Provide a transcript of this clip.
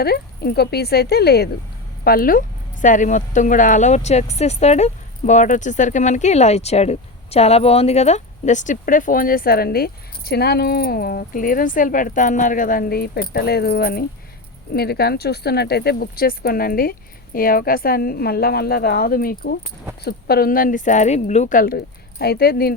ఇంకో పీస్ అయితే లేదు. పళ్ళు, శారీ మొత్తం కూడా all over checks ఇస్తాడు. బార్డర్ వచ్చేసరికి మనకి ఇలా ఇచ్చాడు. చాలా బాగుంది కదా. జస్ట్ ఇప్పుడే ఫోన్ చేశారండి, చిన్నాను క్లియరెన్స్ సేల్ పెడతా అన్నారు కదండి, పెట్టలేదు అని. మీరు కానీ చూస్తున్నట్టయితే బుక్ చేసుకోండి. ఈ అవకాశాన్ని మళ్ళా మళ్ళా రాదు మీకు. సూపర్ ఉందండి శారీ, బ్లూ కలర్ అయితే దీంట్లో.